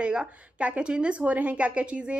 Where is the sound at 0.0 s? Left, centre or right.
Right.